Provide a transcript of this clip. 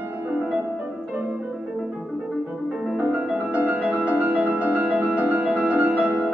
(no speech)